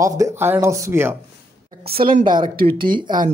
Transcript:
Of the ionosphere. Excellent directivity and